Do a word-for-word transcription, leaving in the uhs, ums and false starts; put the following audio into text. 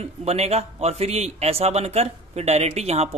बनेगा और फिर ये ऐसा बनकर फिर डायरेक्टली यहाँ।